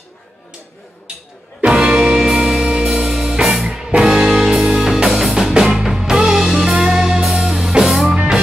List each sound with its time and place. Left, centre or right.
1.6 s music: centre